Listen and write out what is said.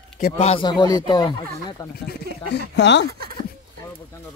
¿Qué pasa, Jolito? ¿Ah?